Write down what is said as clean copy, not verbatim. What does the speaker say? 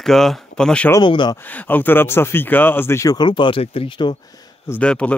Pana Šalamouna, autora Psa Fíka a zdejšího chalupáře, kterýž to zde podle